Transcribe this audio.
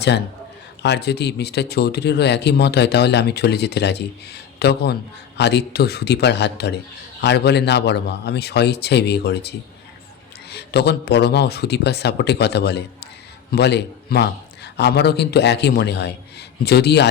চান, আর যদি মিস্টার চৌধুরীরও একই মত হয় তাহলে আমি চলে যেতে রাজি। তখন আদিত্য সুদীপার হাত ধরে আর বলে, না বড় মা, আমি স্বইচ্ছায় বিয়ে করেছি। তখন পরমাও সুদীপার সাপোর্টে কথা বলে, বলে মা, আমারও কিন্তু একই মনে হয়, যদি।